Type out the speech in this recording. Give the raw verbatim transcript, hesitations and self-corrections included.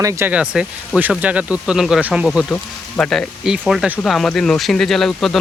অনেক জায়গা আছে, ওই সব জায়গাতে উৎপাদন করা সম্ভব হতো, বাট এই ফলটা শুধু আমাদের নরসিংদী জেলায় উৎপাদন।